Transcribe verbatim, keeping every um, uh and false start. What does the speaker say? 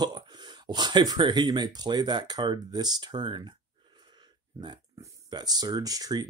library, you may play that card this turn. And that, that Surge Treat.